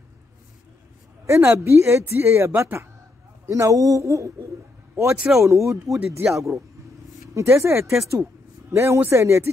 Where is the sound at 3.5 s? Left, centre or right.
Right.